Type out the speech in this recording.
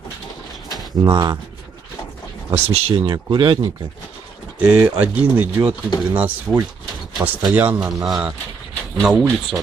на освещение курятника. И один идет 12 вольт постоянно на улицу.